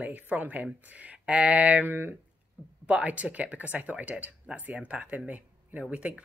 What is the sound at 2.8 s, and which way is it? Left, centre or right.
Speech, right.